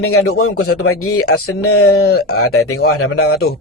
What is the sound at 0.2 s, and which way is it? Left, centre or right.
Speech, left.